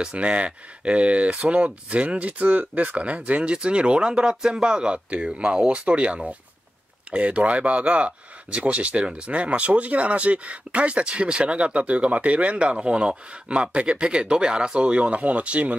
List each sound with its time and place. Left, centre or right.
0.0 s speech: right